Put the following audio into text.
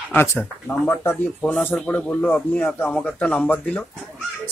আচ্ছা। নাম্বারটা দিয়ে ফোন আসার পরে বললো আপনি আমাকে একটা নাম্বার দিল।